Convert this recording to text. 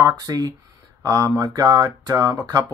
Epoxy. I've got a couple.